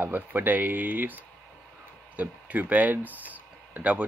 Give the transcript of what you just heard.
For days. The two beds, a double.